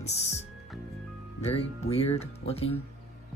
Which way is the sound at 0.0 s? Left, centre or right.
Left.